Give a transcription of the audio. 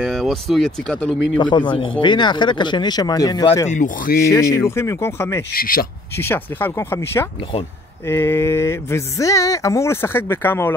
הוא עשוי יציקת אלומיניום לפיזור חום. והנה החלק השני שמעניין יותר. תיבת הילוכים. 6 הילוכים במקום 5. 6. 6, סליחה, במקום 5. נכון. וזה אמור לשחק בכמה עולמות.